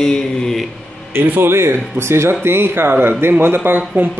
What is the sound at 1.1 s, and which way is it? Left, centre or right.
Speech, right.